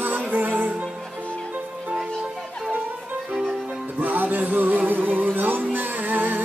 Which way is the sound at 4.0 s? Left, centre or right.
Right.